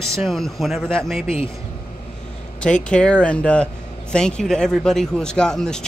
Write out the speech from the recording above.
Soon, whenever that may be. Take care, and thank you to everybody who has gotten this.